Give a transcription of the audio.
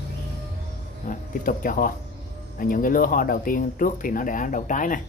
Đó, tiếp tục cho hoa. Những cái lứa hoa đầu tiên trước thì nó đã đậu trái này.